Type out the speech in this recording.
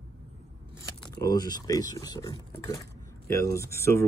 Oh, those are spacers, sorry. Okay. Yeah, those silver.